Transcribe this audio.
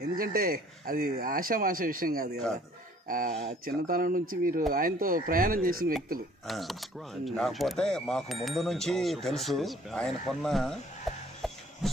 ఎందుకంటే అది ఆషామాష విషయం కాదు కదా. చిన్నతనం నుంచి మీరు ఆయనతో ప్రయాణం చేసిన వ్యక్తులు. కాకపోతే మాకు ముందు నుంచి తెలుసు ఆయనకున్న.